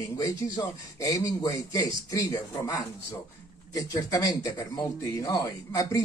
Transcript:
Hemingway che scrive un romanzo che certamente per molti di noi, ma prima